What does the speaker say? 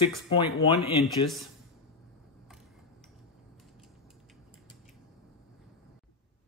6.1 inches.